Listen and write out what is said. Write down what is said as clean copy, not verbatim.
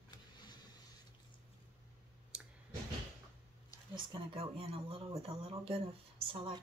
I'm just going to go in a little with a little bit of Select.